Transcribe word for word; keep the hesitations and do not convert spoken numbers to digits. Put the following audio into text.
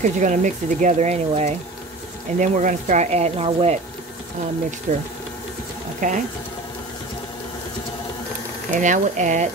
'Cause you're gonna mix it together anyway. And then we're gonna start adding our wet, uh, mixture. Okay? And now we'll add